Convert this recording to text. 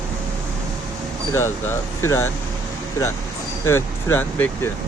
Biraz daha fren, fren. Evet, fren, bekleyelim.